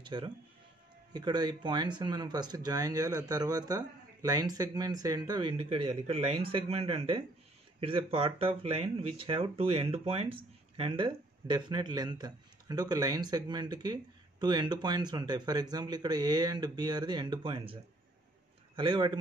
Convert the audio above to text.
ఇచ్చారు. ఇక్కడ ఈ పాయింట్స్ని మనం ఫస్ట్ జాయిన్ చేయాలి, ఆ తర్వాత లైన్ సెగ్మెంట్స్ ఏంటో అవి ఇండికేట్ చేయాలి. ఇక్కడ లైన్ సెగ్మెంట్ అంటే it's a part of line which have two end points and definite length. అంటే ఒక లైన్ సెగ్మెంట్కి two end points ఉంటాయి. ఫర్ ఎగ్జాంపుల్ ఇక్కడ A and B are the end points. అలాగే వాటి